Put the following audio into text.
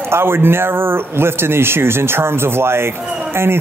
I would never lift in these shoes in terms of like anything.